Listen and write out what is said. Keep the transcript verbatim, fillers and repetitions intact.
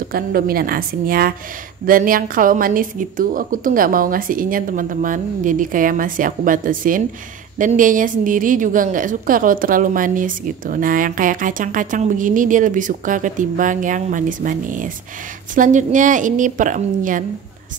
Itu kan dominan asin ya. Dan yang kalau manis gitu aku tuh nggak mau ngasihinnya teman-teman, jadi kayak masih aku batasin. Dan dianya sendiri juga nggak suka kalau terlalu manis gitu. Nah yang kayak kacang-kacang begini dia lebih suka ketimbang yang manis-manis. Selanjutnya ini peremian.